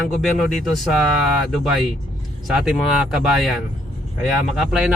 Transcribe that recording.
Gobyerno dito sa Dubai sa ating mga kabayan. Kaya maka-apply na.